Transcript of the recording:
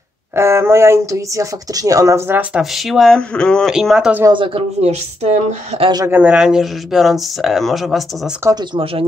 Moja intuicja faktycznie ona wzrasta w siłę i ma to związek również z tym, że generalnie rzecz biorąc, może Was to zaskoczyć, może